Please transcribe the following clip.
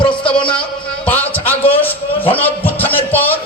প্রস্তাবনা 5 আগস্ট গণ অভ্যুত্থানের পর।